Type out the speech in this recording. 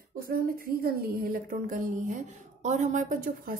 उसमें हमने 3 गन ली है, इलेक्ट्रॉन गन ली है, और हमारे पास जो